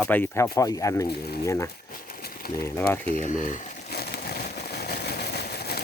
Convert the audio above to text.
เอาไปเพาะอีกอันหนึ่งอย่างเงี้ยนะ นี่แล้วก็เทมา